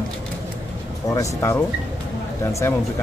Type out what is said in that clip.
Polres Sitaro, dan saya memberikan